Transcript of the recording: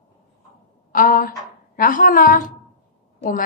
然后呢，我们。